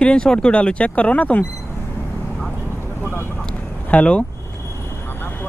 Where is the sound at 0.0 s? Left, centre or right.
Centre.